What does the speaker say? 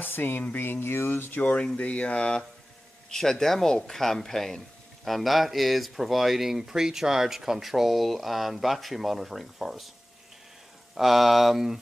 Seen being used during the CHAdeMO campaign, and that is providing pre-charge control and battery monitoring for us.